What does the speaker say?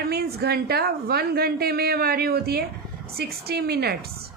Means घंटा, 1 घंटे में हमारी होती है 60 मिनट्स।